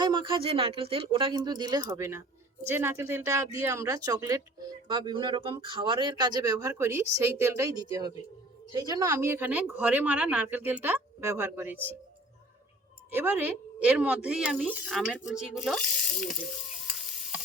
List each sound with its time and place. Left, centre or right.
0.0 s speech: centre
13.1 s a woman's voice: centre